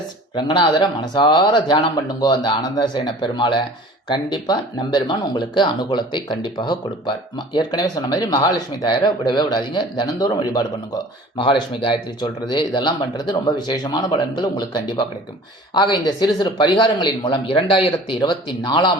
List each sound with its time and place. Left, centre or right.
0.3 s speech: centre